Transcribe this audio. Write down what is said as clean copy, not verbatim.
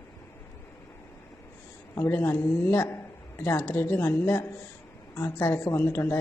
അവിടെ നല്ല രാത്രിയിൽ നല്ല ആൾക്കാരൊക്കെ വന്നിട്ടുണ്ടായിരുന്നു.